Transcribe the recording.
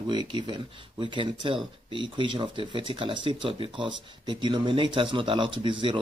We're given, we can tell the equation of the vertical asymptote because the denominator is not allowed to be 0.